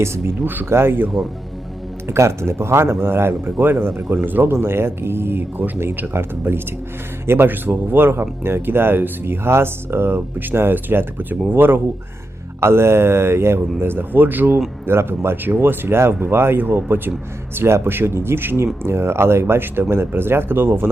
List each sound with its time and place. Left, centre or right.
0.0 s speech: right
0.3 s speech: right
0.7 s speech: right
2.0 s speech: right
4.5 s speech: right
12.5 s speech: right
14.8 s speech: right
17.5 s speech: right